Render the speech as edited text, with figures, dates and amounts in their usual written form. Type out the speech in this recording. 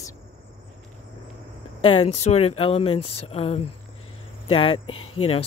And sort of elements that, you know,